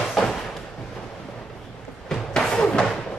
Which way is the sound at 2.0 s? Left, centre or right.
Centre.